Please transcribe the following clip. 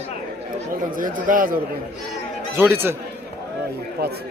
यांचे 10,000 रुपये. जोडीचं? हा, हे पाच.